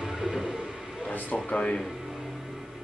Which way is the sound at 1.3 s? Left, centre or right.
Left.